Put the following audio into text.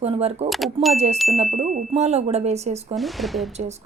వరకు ఉప్మా చేస్తున్నప్పుడు ఉప్మాలో కూడా వేసేసుకొని ప్రిపేర్ చేసుకో.